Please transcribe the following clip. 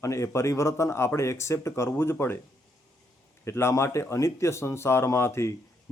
અને એ પરિવર્તન આપણે એક્સેપ્ટ કરવું જ પડે. એટલા માટે અનિત્ય સંસારમાંથી.